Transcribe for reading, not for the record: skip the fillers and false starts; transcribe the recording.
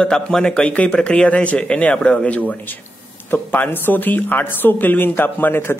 તાપમાને કઈ કઈ પ્રક્રિયા થાય છે એને આપણે હવે જોવાની છે. તો 500થી 800 કેલ્વિન તાપમાને થતી